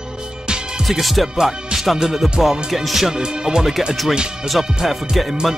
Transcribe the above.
Take a step back, standing at the bar and getting shunted. I wanna get a drink as I prepare for getting munted.